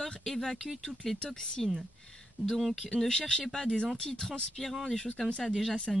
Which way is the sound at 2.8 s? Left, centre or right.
Centre.